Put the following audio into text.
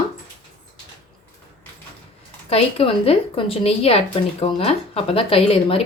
கைக்கு வந்து கொஞ்சம் நெய் ஆட் பண்ணிக்கோங்க. அப்போ தான் கையில் இது மாதிரி.